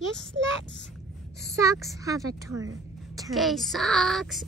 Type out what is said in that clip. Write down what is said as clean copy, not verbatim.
Yes, let's Socks have a turn. Okay, Socks.